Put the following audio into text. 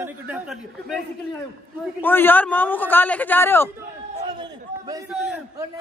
ओ यार मामू को कहाँ लेके जा रहे हो?